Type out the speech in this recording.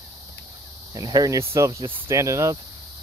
And hurting yourself just standing up.